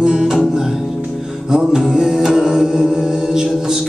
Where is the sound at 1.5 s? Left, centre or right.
Centre.